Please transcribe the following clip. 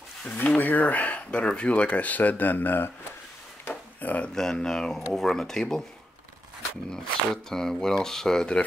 View here, better view, like I said, than over on the table. And that's it. What else did I